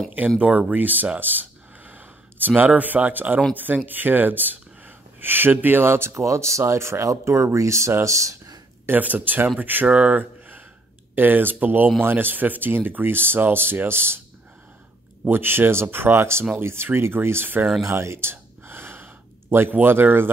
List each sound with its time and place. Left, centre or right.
0.4 s speech: right
0.7 s speech: right
1.2 s a sound: right
3.5 s speech: right
6.6 s speech: right
8.8 s speech: right
9.8 s speech: right
11.1 s speech: right
15.2 s speech: right
17.8 s gasp: right
19.7 s speech: right